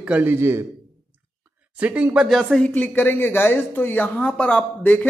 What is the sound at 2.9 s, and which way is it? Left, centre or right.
Speech, left.